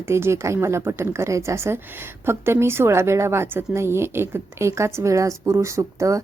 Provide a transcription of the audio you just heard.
जे काही मला पठण करायचं असेल. फक्त मी 16 वेळा वाचत नाही आहे, एकाच वेळा पुरुष सूक्त.